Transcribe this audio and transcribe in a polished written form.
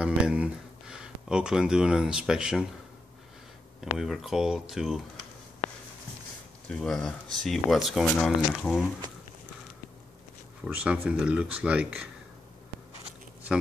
I'm in Oakland doing an inspection, and we were called to see what's going on in the home for something that looks like.